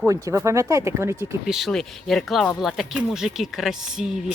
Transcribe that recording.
Конті, ви пам'ятаєте, як вони тільки пішли, і реклама була: такі мужики красиві.